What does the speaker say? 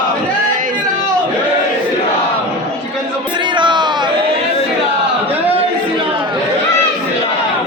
Sriram. Jai Sriram.